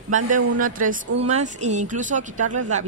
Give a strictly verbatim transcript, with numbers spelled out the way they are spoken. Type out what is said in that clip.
Van de uno a tres U M As e incluso a quitarles la